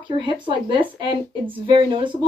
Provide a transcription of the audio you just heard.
Your hips like this, and it's very noticeable.